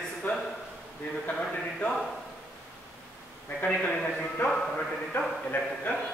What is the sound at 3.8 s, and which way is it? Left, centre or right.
Speech, centre.